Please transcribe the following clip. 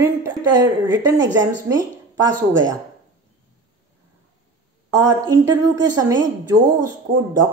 written exams में पास हो गया और इंटरव्यू के समय जो उसको